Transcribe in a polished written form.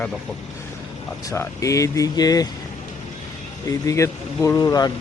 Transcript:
দখল। আচ্ছা, এইদিকে গরু।